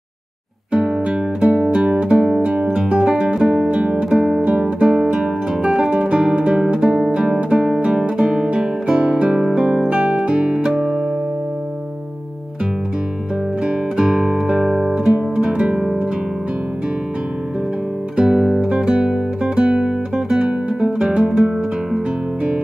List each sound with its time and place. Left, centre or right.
0.7 s music: centre
4.5 s guitar: right
7.3 s music: right
7.8 s guitar: right
9.8 s music: right
13.7 s guitar: centre
15.3 s music: centre
18.1 s music: centre